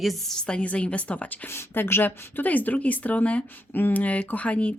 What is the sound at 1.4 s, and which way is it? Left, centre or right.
Speech, left.